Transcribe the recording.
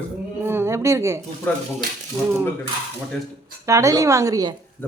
எப்படி இருக்கு? சூப்பராக இருக்கு பொங்கல். பொங்கல் கிடைக்கும், ரொம்ப டேஸ்ட். கடையிலையும் வாங்குறியே. இந்த.